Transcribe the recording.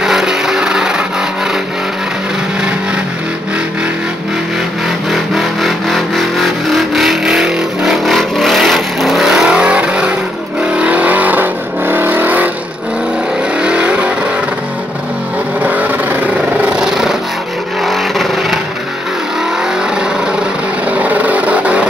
(no speech)